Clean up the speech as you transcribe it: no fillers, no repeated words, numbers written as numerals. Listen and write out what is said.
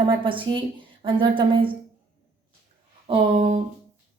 તમારે પછી અંદર તમે.